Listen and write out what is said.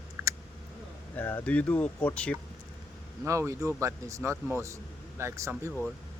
Do you do courtship? No, we do, but it's not most. Like some people.